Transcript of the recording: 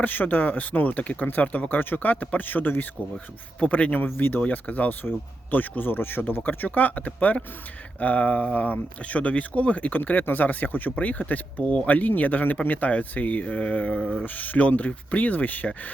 Щодо знову таки концерту Вакарчука, тепер щодо військових. В попередньому відео я сказав свою точку зору щодо Вакарчука, а тепер щодо військових. І конкретно зараз я хочу проїхатись по Аліні. Я навіть не пам'ятаю цей шльондрів прізвище.